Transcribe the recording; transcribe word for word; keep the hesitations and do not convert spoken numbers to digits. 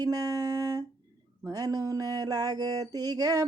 म्हणून लागती ग.